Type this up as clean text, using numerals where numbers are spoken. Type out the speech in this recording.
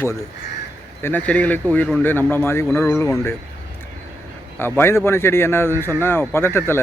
போகுது. என்ன செடிகளுக்கு உயிர் உண்டு, நம்மள மாதிரி உணர்வுகளும் உண்டு. பயந்து போன செடி என்ன ஆகுதுன்னு சொன்னால் பதட்டத்தில்.